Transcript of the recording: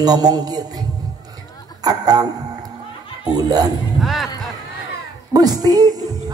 Ngomong kieu teh. Akang bulan Gusti.